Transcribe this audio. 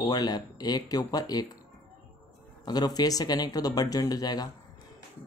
Overlap, एक के ऊपर एक। अगर वो फेस से कनेक्ट हो तो बट जॉइंट हो जाएगा।